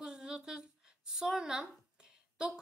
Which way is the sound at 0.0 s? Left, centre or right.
Centre.